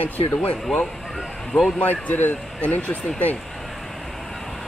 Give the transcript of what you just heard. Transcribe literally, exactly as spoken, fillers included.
Hear the wind. Well, Road Mike did a, an interesting thing.